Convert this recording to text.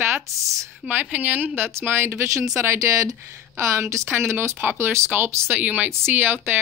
That's my opinion. That's my divisions that I did. Just kind of the most popular sculpts that you might see out there.